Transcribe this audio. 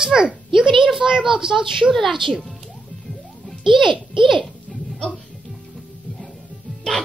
Christopher, you can eat a fireball because I'll shoot it at you. Eat it. Eat it. Oh. That.